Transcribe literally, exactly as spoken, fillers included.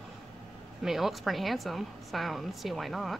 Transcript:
I mean, it looks pretty handsome, so I don't see why not.